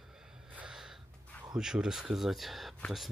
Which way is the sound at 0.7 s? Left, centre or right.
Centre.